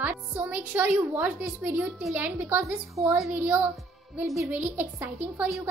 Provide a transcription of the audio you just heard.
So make sure you watch this video till end because this whole video will be really exciting for you.